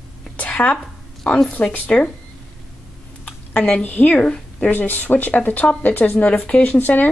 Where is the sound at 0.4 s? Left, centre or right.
Left.